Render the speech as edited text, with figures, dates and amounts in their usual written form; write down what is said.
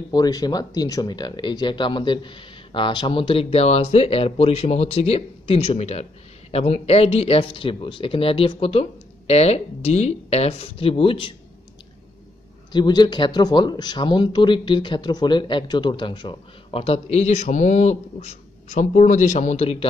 পরিসীমা 300 মিটার। এই যে একটা আমাদের সামান্তরিক দেওয়া আছে, এর পরিসীমা হচ্ছে গিয়ে 300 মিটার। এবং ADF ত্রিভুজ, এখানে ADF কত? ADF ত্রিভুজের ক্ষেত্রফল সামন্তরিকটির ক্ষেত্রফলের 1/4। অর্থাৎ এই যে সম্পূর্ণ যে সামন্তরিকটা।